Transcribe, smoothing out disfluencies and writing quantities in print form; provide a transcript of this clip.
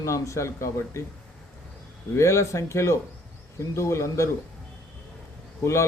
అంశాలు కాబట్టి వేల సంఖ్యలో హిందువులందరూ కులాల.